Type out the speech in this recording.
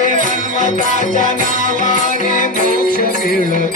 मन्मथाच्या नावाने मोक्ष मिळतो.